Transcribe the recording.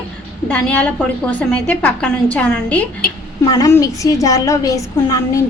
ధనియాల పొడి కోసం అయితే పక్కన ఉంచానండి. మనం మిక్సీ జార్లో వేసుకున్న అన్ని.